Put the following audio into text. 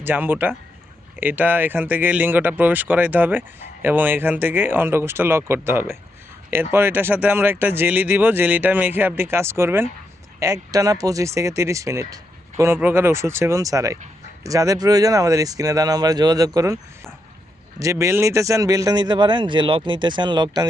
জাম্বুটা, এটা এখান থেকে লিঙ্গটা প্রবেশ করাইতে হবে এবং এখান থেকে অন্ডকোষটা লক করতে হবে। এরপর এটার সাথে আমরা একটা জেলি দিব, জেলিটা মেখে আপনি কাজ করবেন একটানা 25 থেকে 30 মিনিট, কোনো প্রকার ওষুধ সেবন ছাড়াই। যাদের প্রয়োজন আমাদের স্ক্রিনে দেওয়া নাম্বারে যোগাযোগ করুন। যে বেল নিতে চান বেলটা নিতে পারেন, যে লক নিতে চান লকটা।